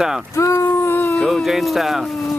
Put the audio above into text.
Boo! Go Jamestown.